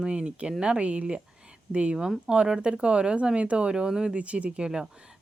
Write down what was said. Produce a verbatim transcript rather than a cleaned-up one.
എനിക്ക് തന്നെ അറിയില്ല. ദൈവം ഓരോരുത്തർക്കും ഓരോ സമയത്ത് ഓരോന്ന് വിധിച്ചിരിക്കുമല്ലോ.